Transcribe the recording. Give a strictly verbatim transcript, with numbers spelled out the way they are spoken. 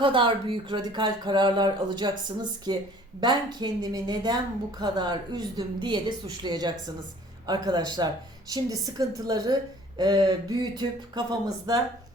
Kadar büyük radikal kararlar alacaksınız ki ben kendimi neden bu kadar üzdüm diye de suçlayacaksınız arkadaşlar. Şimdi sıkıntıları e, büyütüp kafamızda.